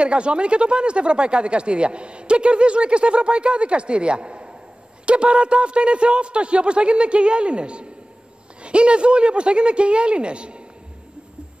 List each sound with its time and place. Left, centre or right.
0.0 s speech: right